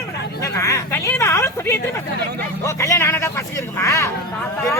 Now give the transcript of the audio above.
என்னம்மா? கல்யாணம் ஆவல் சொல்லி எத்தனை பசங்க? ஓ, கல்யாணம் ஆனாதான் பசங்க இருக்குமா?